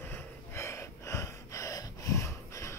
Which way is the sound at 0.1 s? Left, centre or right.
Left.